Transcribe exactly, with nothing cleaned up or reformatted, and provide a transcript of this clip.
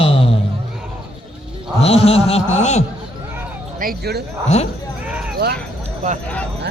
ఆహాహాహా. నైట్ చూడు. ఆ?